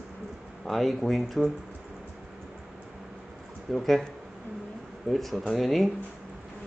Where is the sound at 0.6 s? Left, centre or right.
Centre.